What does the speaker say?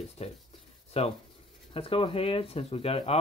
To. So let's go ahead, since we got it.